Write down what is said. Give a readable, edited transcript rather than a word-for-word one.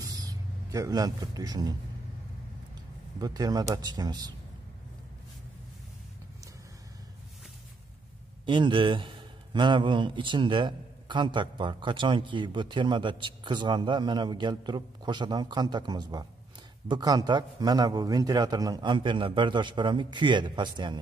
Ga ulanib turibdi shunday. Bu termodatchikimiz. Endi mana buning ichida kontakt bor. Qachonki bu termodatchik qizg'anda mana bu kelib turib qo'shadan kontaktimiz bor. Bu kontakt mana bu ventilyatorning amperina bardosh berolmay kuyadi постоянно.